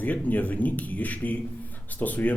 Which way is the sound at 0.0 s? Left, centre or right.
Left.